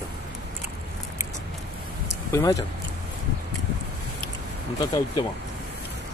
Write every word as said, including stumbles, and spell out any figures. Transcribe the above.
Понимаете? Вот такая вот тема.